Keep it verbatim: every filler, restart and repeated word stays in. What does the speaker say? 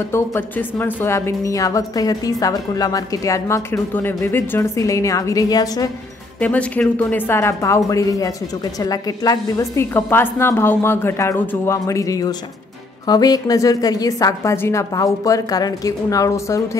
હતો. પચીસ મણ સોયાબીનની આવક થઈ હતી. સાવરકુંડલા માર્કેટ યાર્ડમાં ખેડૂતોને વિવિધ જણસી લઈને આવી રહ્યા છે, તેમજ ખેડૂતોને સારા ભાવ મળી રહ્યા છે. જોકે છેલ્લા કેટલાક દિવસથી કપાસના ભાવમાં ઘટાડો જોવા મળી રહ્યો છે. હવે એક નજર કરીએ શાકભાજીના ભાવ ઉપર, કારણ કે ઉનાળો શરૂ થઈ.